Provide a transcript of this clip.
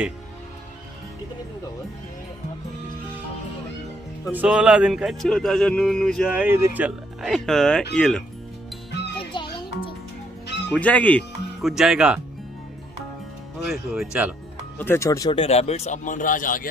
कितने दिन का हुआ? 16 दिन का छोटा सा नूनू सा है, ये चल आए हाय, ये लो। कूद जाएगी, कूद जाएगा। ओए होए, चलो। तो थे छोटे छोटे रैबिट्स। अब मनराज आ गया।